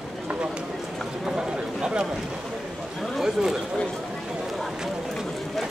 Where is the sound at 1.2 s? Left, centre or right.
Centre.